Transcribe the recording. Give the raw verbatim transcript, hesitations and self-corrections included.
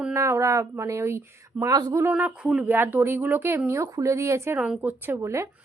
না ওরা মানে ওই বাঁশগুলো না খুলবে, আর দড়িগুলোকে এমনিও খুলে দিয়েছে রং করছে বলে।